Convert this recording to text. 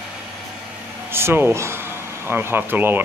So I'll have to lower